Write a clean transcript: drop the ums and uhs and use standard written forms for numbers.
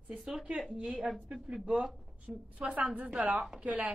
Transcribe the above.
C'est sûr qu'il est un petit peu plus bas, 70 $ que la